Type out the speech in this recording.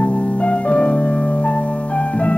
(no speech)